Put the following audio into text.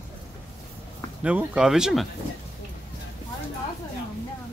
Ne bu? Kahveci mi?